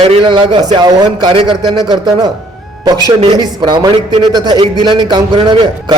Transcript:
तयारीला लागा असे आवाहन कार्यकर्त्यांना करताना पक्ष नेहमीच प्रामाणिकतेने तथा एक दिलाने काम करणाऱ्या.